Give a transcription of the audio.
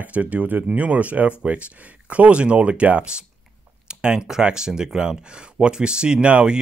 Due to numerous earthquakes, closing all the gaps and cracks in the ground. What we see now here.